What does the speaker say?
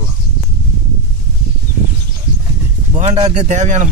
போண்டாக்கு தேவையான.